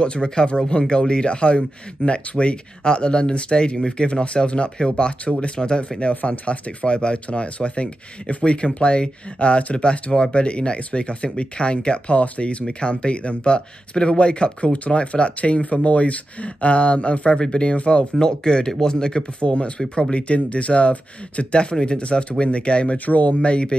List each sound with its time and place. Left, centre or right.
0.0 s speech: left
17.3 s speech: centre
18.2 s speech: centre
23.0 s speech: left
23.4 s speech: left